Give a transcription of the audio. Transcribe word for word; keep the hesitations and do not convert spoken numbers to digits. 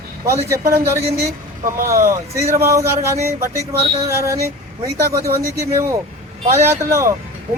వాళ్ళు చెప్పడం జరిగింది. మా శ్రీధరబాబు గారు కానీ, భట్టి విక్రమార్క గారు కానీ, మిగతా కొద్ది మందికి మేము పాదయాత్రలో.